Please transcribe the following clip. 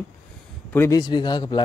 पूरे 20 बीघा का प्लाट।